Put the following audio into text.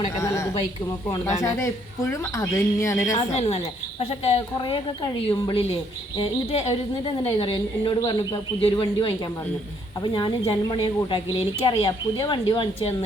നല്ലത് ബൈക്കുമ്പോ പോണതാണ്. പക്ഷെ അത് എപ്പോഴും അത് തന്നെയാണ് രസം. അതന്നെ നല്ല. പക്ഷെ കുറേയൊക്കെ കഴിയുമ്പോഴില്ലേ, എന്നിട്ട് എന്തായിരുന്നു അറിയോ, എന്നോട് പറഞ്ഞു ഇപ്പൊ പുതിയൊരു വണ്ടി വാങ്ങിക്കാൻ പറഞ്ഞു. അപ്പൊ ഞാൻ ജന്മണിയെ കൂട്ടാക്കിയില്ല. എനിക്കറിയാം പുതിയ വണ്ടി വാങ്ങിച്ചു തന്നു.